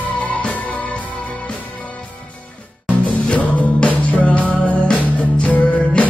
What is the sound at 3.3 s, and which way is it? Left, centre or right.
Music, left.